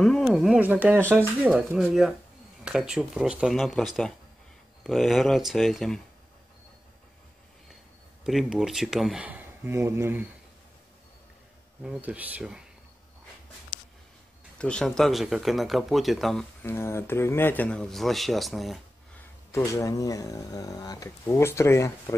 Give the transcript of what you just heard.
Ну, можно, конечно, сделать, но я хочу просто-напросто поиграться этим приборчиком модным. Вот и все. Точно так же, как и на капоте, там три вмятины вот, злосчастные. Тоже они как бы острые.